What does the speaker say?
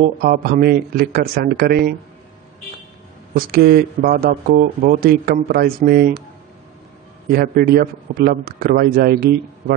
आप हमें लिखकर सेंड करें। उसके बाद आपको बहुत ही कम प्राइस में यह PDF उपलब्ध करवाई जाएगी।